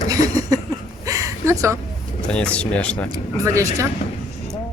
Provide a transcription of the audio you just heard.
No co? To nie jest śmieszne. 20?